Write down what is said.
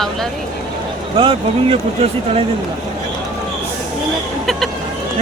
लावला रे. बघ, बघून घे, पुढच्या वर्षी चढायचं तुला.